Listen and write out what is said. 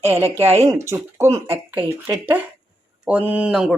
ഏലക്കായും ചുക്കും ഒക്കെ ഇട്ടിട്ട് ഒന്നും കൂടെ.